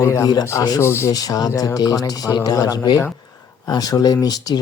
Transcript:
মুরগির আসল যে স্বাদ, টেস্ট, সেটা আসবে। আসলে মিষ্টি।